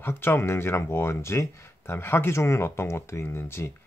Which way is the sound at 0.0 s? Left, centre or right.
Left.